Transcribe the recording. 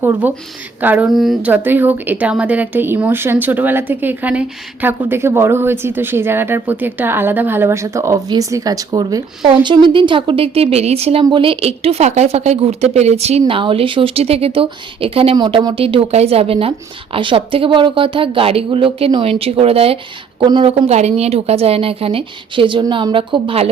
করব, কারণ যতই হোক এটা আমাদের একটা ইমোশন। ছোটোবেলা থেকে এখানে ঠাকুর দেখে বড় হয়েছি, তো সেই জায়গাটার প্রতি একটা আলাদা ভালোবাসা তো অবভিয়াসলি কাজ করবে। পঞ্চমীর দিন ঠাকুর দেখতে বেরিয়েছিলাম বলে একটু ফাঁকায় ফাঁকায় ঘুরতে পেরেছি, না হলে ষষ্ঠী থেকে তো এখানে মোটামুটি ঢোকাই যাবে না। আর সব থেকে বড় কথা, গাড়িগুলোকে নো এন্ট্রি করে দেয়, কোনো রকম গাড়ি নিয়ে ঢোকা যায় না এখানে। সেজন্য আমরা খুব ভালো।